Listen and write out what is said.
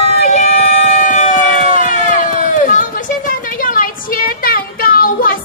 耶！好，我们现在呢要来切蛋糕，哇。